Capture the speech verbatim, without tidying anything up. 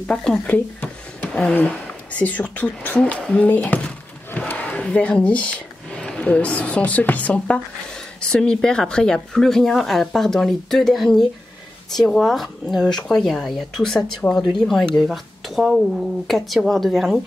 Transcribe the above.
Pas complet. Euh, c'est surtout tous mes vernis. Euh, ce sont ceux qui sont pas semi-pairs. Après, il n'y a plus rien à part dans les deux derniers tiroirs. Euh, je crois qu'il y a, il y a tout ça de tiroirs de livres, hein. Il doit y avoir trois ou quatre tiroirs de vernis.